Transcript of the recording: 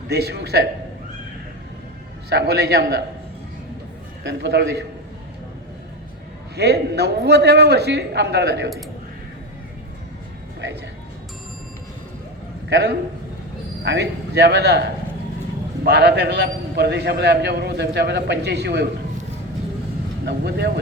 देशमुख साहेब, सांगोल्याचे आमदार गणपतराव देशमुख, हे 90व्या वर्षी आमदार झाले होते वयाच्या. कारण आम्ही ज्यावेळेला 12-13ला परदेशामध्ये आमच्याबरोबर होते, त्यावेळेला 85 वय होतं. 90व्या.